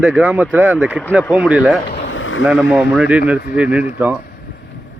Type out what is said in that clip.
இந்த கிராமத்தில் அந்த கிட்ட போக முடியல. நான் நம்ம முன்னாடியே நிறுத்திட்டு நின்றுட்டோம்.